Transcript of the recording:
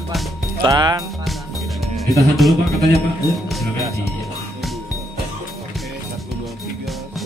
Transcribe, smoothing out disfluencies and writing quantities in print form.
Tahan. Ditahan dulu Pak katanya Pak. Oh, silakan. Oke, 1, 2, 3.